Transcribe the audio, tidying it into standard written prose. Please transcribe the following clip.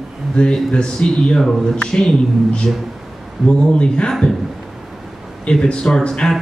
The CEO, the change will only happen if it starts at